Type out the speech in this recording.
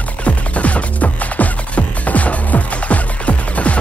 (no speech)